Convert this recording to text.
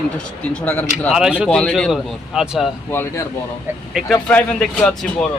300 টাকার ভিতরে আছে, মানে 250 300 করে। কোয়ালিটির উপর। আচ্ছা, কোয়ালিটি আর বড়। একটা ফ্রাই প্যান দেখতে পাচ্ছি বড়।